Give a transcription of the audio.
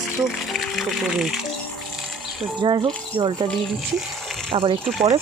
তো ছোটো রয়েছে। তো যাই হোক, জলটা দিয়ে দিচ্ছি, আবার একটু পরে।